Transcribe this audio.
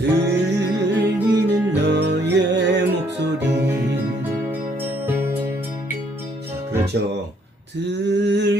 들리는 너의 목소리. 자, 그렇죠.